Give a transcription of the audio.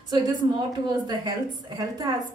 So it is more towards the health.